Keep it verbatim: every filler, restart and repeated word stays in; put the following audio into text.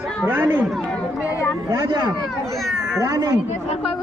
রানী, রাজা, রানী।